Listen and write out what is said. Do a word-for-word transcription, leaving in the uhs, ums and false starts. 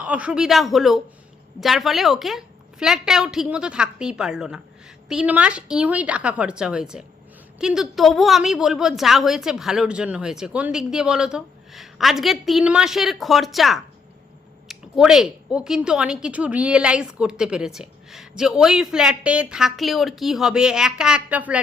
অসুবিধা হলো, যার ফলে ওকে ফ্ল্যাটটাও ঠিকমতো থাকতেই পারলো না। তিন মাস ইহই টাকা খরচা হয়েছে। কিন্তু তবু আমি বলবো যা হয়েছে ভালোর জন্য হয়েছে। কোন দিক দিয়ে বলো তো? আজকে তিন মাসের খরচা করে ও কিন্তু অনেক কিছু রিয়েলাইজ করতে পেরেছে যে ওই ফ্ল্যাটে থাকলে ওর কি হবে, একা একটা ফ্ল্যাট।